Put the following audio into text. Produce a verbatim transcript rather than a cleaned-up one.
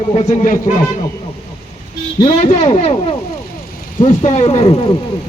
Question చేస్తున్నాం. ఈరోజు చూస్తా ఉన్నారు.